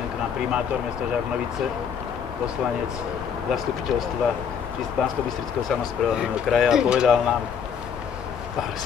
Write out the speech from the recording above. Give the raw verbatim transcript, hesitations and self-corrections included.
K nám primátor mesta Žarnovice, poslanec zastupiteľstva Banskobystrického samosprávneho kraja, povedal nám pár